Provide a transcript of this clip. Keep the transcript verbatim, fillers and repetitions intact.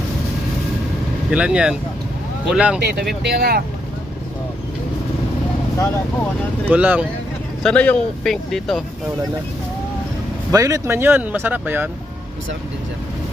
Ilan yan? Kulang. two fifty, two fifty na. Kala ko, one hundred. Kulang. Sana yung pink dito? Ay, wala na. Violet man yun. Masarap ba yan? Masarap din siya.